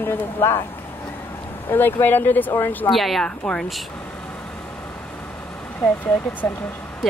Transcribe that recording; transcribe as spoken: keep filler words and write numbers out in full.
Under the black. Or like right under this orange line. Yeah, yeah, orange. Okay, I feel like it's centered.